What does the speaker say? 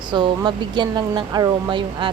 So, mabigyan lang ng aroma yung